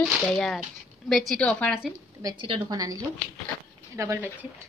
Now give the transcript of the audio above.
ইয়াত বেডশ্বীটো অফাৰ আছিল, বেডশ্বীটো দুখন আনিলোঁ, ডাবল বেডশ্বীট।